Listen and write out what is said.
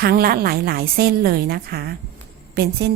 ครั้งละหลายๆเส้นเลยนะคะ เป็นเส้น